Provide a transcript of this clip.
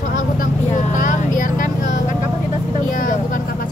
Soal hutang piutang, biarkan Bukan kapasitas kita. Ya, bukan kapasitas.